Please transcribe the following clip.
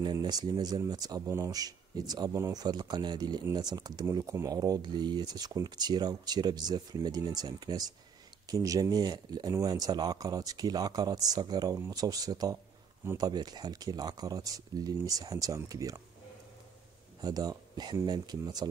الناس اللي مازال ما تابوناوش يتابوناو في هذه القناة هذه، لأن تنقدموا لكم عروض اللي هي تتكون كثيرة وكثيره بزاف في المدينة نتاع مكناس. كاين جميع الأنواع نتاع العقارات، كاين العقارات الصغيرة والمتوسطة، ومن طبيعة الحال كاين العقارات اللي المساحة نتاعهم كبيرة. هذا الحمام كما.